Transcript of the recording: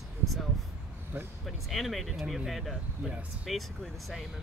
himself. But he's animated to be a panda. But yes. It's basically the same.